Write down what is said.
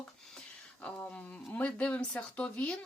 Ми дивимося, хто він.